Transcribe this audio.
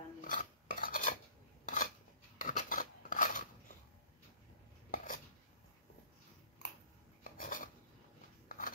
(no speech)